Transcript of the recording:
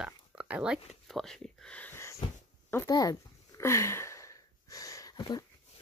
I like the plushie. Not bad. But.